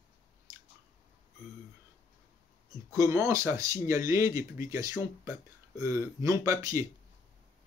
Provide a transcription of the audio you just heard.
On commence à signaler des publications non papier.